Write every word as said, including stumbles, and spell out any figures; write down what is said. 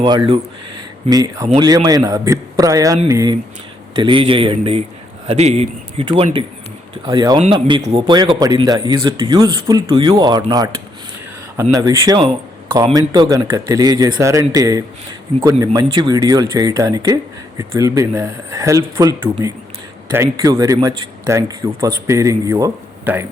వాళ్ళు మీ అమూల్యమైన అభిప్రాయాన్ని తెలియజేయండి. అది ఇటువంటి అది ఏమన్నా మీకు ఉపయోగపడిందా, is it useful to you or not అన్న విషయం కామెంట్లో కనుక తెలియజేశారంటే ఇంకొన్ని మంచి వీడియోలు చేయటానికి it will be helpful to me. Thank you very much. Thank you for sparing your time.